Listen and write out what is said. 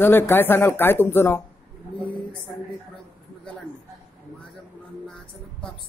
झालं, काय सांगाल, काय तुमचं नाव? मी संदीप रामकृष्ण गलांडे. माझ्या मुलांना अचानक ताप.